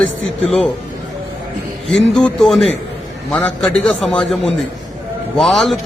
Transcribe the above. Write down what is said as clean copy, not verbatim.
పరిస్థితిలో హిందూతోనే మన కటిక సమాజం ఉంది. వాళ్ళు.